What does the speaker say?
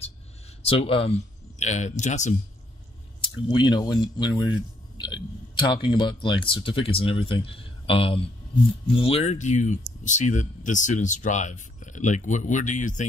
So, Jasem, you know, when we're talking about like certificates and everything, where do you see the students drive? Like, where do you think?